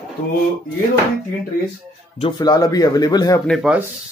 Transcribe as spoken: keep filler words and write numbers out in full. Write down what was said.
तो ये तो थी तीन ट्रेस जो फिलहाल अभी अवेलेबल है अपने पास।